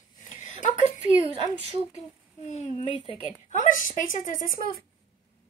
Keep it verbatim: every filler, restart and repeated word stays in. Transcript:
I'm confused. I'm so confused. Let me thinking. How much spaces does this move?